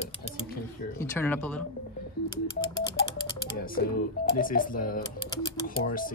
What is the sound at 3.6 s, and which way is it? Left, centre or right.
Speech, left.